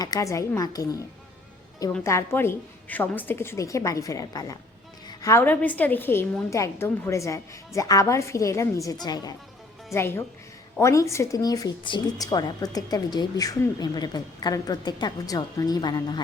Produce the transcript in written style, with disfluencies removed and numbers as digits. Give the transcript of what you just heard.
একা যাই মাকে নিয়ে, এবং তারপরেই সমস্ত কিছু দেখে বাড়ি ফেরার পালা। হাওড়া ব্রিজটা দেখেই মনটা একদম ভরে যায় যে আবার ফিরে এলাম নিজের জায়গায়। যাই হোক, অনেক স্মৃতি নিয়ে ফিরছি। এডিট করা প্রত্যেকটা ভিডিওই ভীষণ মেমোরেবল, কারণ প্রত্যেকটা খুব যত্ন নিয়ে বানানো হয়।